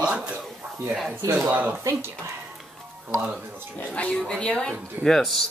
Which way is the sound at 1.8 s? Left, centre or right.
Right.